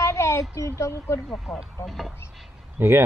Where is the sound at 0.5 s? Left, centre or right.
Left.